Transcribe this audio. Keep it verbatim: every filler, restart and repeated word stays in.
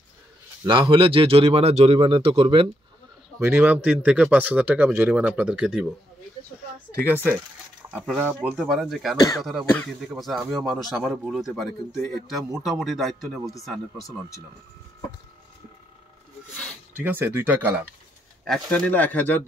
না হলে যে জরিমানা জরিমানা তো করবেন, মিনিমাম তিন থেকে পাঁচ হাজার টাকা আমি জরিমানা আপনাদেরকে দিব, ঠিক আছে? আপনারা বলতে পারেন যে কেন এই কথাটা বলি তিন থেকে পাঁচ হাজার, আমিও মানুষ, আমারও ভুল হতে পারে, কিন্তু এটা মোটামুটি দায়িত্ব নিয়ে বলতেছে hundred percent original, ঠিক আছে? দুইটা কালার, একটা নিলে এক হাজার।